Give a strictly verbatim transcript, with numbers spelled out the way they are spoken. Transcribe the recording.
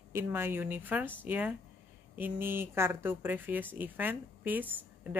In My Universe ya. Ini kartu previous event, peace.